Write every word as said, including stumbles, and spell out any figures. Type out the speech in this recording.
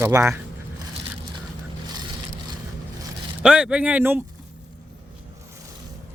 ก็ว่า เฮ้ย เป็นไงหนุ่ม